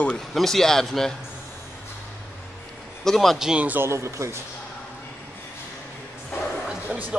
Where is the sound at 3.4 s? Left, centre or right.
Centre.